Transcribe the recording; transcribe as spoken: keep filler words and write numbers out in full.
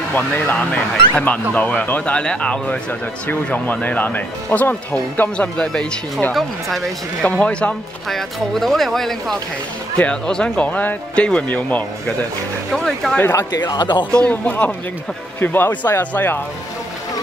雲呢拿味係係聞唔到嘅，但係你一咬到嘅時候就超重雲呢拿味。我想問淘金使唔使俾錢㗎？淘金唔使俾錢嘅。咁開心？係啊，淘到你可以拎翻屋企。其實我想講咧，機會渺茫嘅啫。咁你加油！你睇下幾乸多，多到貓唔認得，全部喺度西下西下。